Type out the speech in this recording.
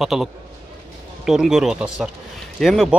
Потолокторун көрүп атасыздар. Эми.